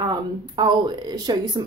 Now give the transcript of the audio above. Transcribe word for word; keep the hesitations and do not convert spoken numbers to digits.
Um, I'll show you some